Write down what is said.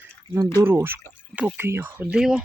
На дорожку. Поки я ходила.